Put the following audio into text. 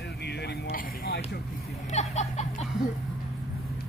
Don't need any more money. I don't continue.